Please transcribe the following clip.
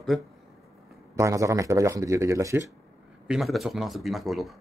Dayanacağa, məktəbə yaxın bir yerdə yerləşir. Qiyməti də çox münasib qiymət qoyulub.